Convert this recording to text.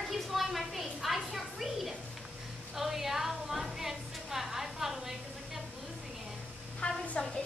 Keeps falling in my face. I can't read. Oh yeah? Well, my parents took my iPod away because I kept losing it. Having some